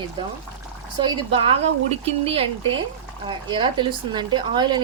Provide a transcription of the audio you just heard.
ఇద్దాం. సో ఇది బాగా ఉడికింది అంటే ఎలా తెలుస్తుందంటే ఆయిల్.